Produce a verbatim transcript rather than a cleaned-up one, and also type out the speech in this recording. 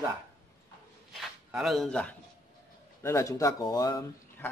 Giản, khá là đơn giản. Đây là chúng ta có.